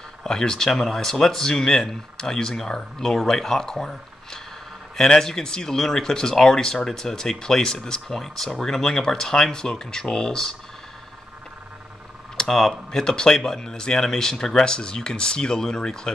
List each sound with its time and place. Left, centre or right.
0.2 s speech: centre
12.4 s speech: centre